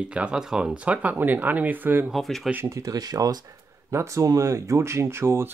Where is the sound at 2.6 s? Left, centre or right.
Right.